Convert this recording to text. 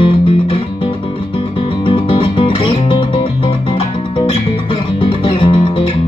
(no speech)